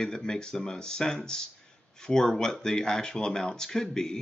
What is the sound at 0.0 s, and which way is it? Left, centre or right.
Speech, centre.